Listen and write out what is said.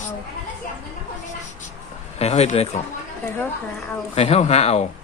ให้เฮาเฮ็ดอะไรก่อน ให้เฮาหาเอา ให้เฮาหาเอา